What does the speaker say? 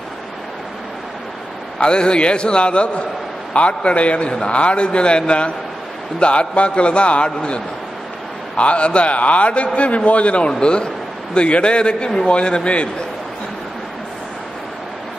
அதே இயேசுநாதர் ஆட்டடையன்னு சொன்னார். ஆடுன்னு சொன்னால் என்ன? இந்த ஆத்மாக்களை தான் ஆடுன்னு சொன்னார். அந்த ஆடுக்கு விமோசனம் உண்டு, இந்த இடையனுக்கு விமோசனமே இல்லை.